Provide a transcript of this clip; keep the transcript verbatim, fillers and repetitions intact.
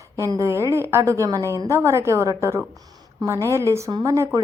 ಎಂದು ಹೇಳಿ ಅಡುಗೆ ಮನೆಯಿಂದ ಹೊರಗೆ ಹೊರಟರು. ಮನೆಯಲ್ಲಿ ಸುಮ್ಮನೆ ಕುಳಿತ.